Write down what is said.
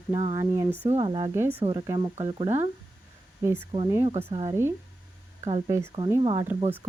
Onions అలాగే సొరకాయ ముక్కలు కూడా వేసుకొని ఒకసారి కలిపేసుకొని వాటర్ పోసుకొని.